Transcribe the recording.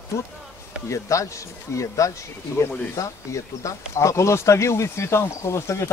Тут є далі, і є далі, і є туди, і є туди. А коло ставів від світанку, коло ставів.